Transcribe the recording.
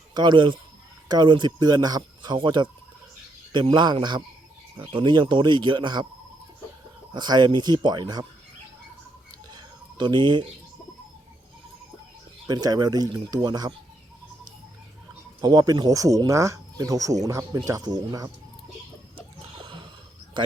9 เดือน9 เดือน10 เดือนนะครับเขาก็จะ เต็มร่างนะครับ ตัวนี้ยังโตได้อีกเยอะนะครับ ถ้าใครมีที่ปล่อยนะครับ ตัวนี้ เป็นไก่แววดีอีกหนึ่งตัวนะครับ เพราะว่าเป็นหัวฝูงนะ เป็นหัวฝูงนะครับ เป็นจ่าฝูงนะครับ